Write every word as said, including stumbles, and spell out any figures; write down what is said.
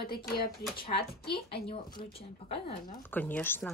Вот такие перчатки. Они, короче, показаны, да? Конечно.